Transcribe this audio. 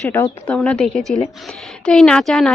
সেটাও তো তোমরা দেখেছিলে। তো এই নাচা।